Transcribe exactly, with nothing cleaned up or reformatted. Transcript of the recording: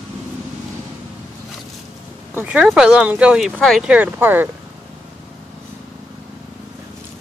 I'm sure if I let him go, he'd probably tear it apart.